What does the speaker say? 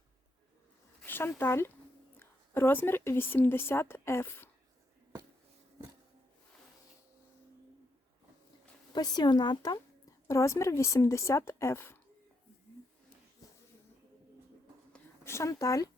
Шанталь, розмір 80F. Пасіоната, розмір 80F. Шанталь.